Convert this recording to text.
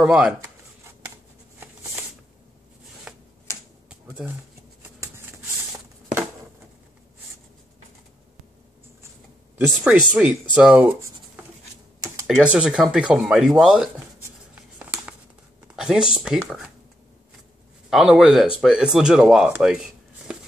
Mind. What the? This is pretty sweet. So, I guess there's a company called Mighty Wallet. I think it's just paper. I don't know what it is, but it's legit a wallet. Like,